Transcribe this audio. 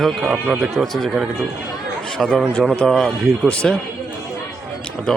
হোক, আপনারা দেখতে পাচ্ছেন যেখানে কিন্তু সাধারণ জনতা ভিড় করছে। তো।